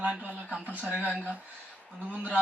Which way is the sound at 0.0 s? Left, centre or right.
Right.